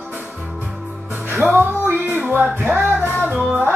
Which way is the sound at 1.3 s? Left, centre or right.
Right.